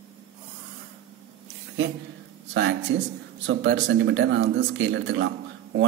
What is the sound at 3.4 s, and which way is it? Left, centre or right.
A man's voice, right.